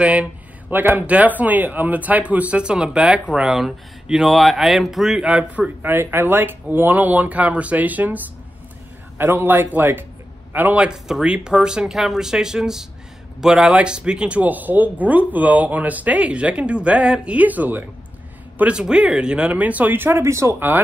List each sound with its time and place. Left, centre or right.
0.0 s speech: centre
5.9 s speech: right
9.2 s speech: right
18.6 s speech: centre; by 20.6 s right